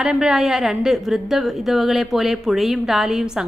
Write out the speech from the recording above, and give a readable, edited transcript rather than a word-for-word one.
നിരാലംബരായ രണ്ട് വൃദ്ധ വിധവകളെ പോലെ പുഴയും ഡാലിയും.